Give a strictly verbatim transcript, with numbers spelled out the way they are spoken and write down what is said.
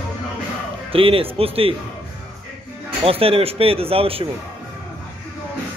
trinaest, pusti. Ostaje nam još pet da završimo.